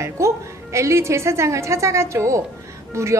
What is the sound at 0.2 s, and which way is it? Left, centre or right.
Music, right.